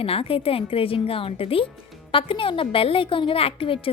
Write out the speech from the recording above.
నాకైతే ఎంకరేజింగ్గా ఉంటుంది. పక్కనే ఉన్న బెల్ ఐకాన్ కూడా యాక్టివేట్.